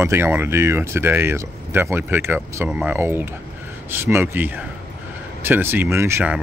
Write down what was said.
One thing I want to do today is definitely pick up some of my old smoky Tennessee moonshine.